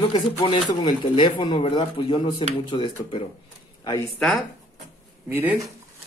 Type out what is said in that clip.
Que se pone esto con el teléfono, ¿verdad? Pues yo no sé mucho de esto, pero ahí está. Miren.